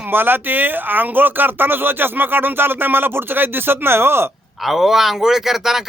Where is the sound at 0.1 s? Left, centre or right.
Right.